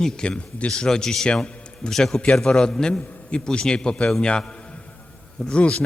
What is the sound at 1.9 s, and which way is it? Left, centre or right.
Speech, centre.